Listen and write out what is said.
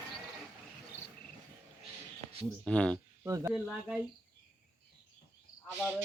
হ্যাঁ। তো লাগাই আবার।